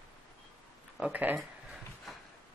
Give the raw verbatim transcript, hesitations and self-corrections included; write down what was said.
Okay.